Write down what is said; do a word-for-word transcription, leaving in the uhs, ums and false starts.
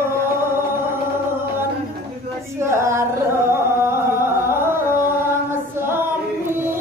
Sareng sami.